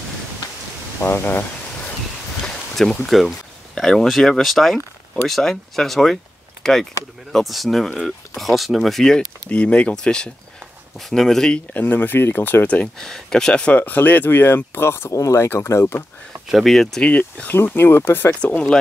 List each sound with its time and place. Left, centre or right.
1.0 s speech: left
2.4 s a sound: centre
3.2 s speech: centre
9.5 s speech: centre
11.7 s speech: left
12.6 s speech: left
13.0 s speech: centre
13.7 s speech: left
15.1 s speech: left
15.4 s speech: left
16.4 s speech: centre
17.0 s speech: left
17.5 s speech: left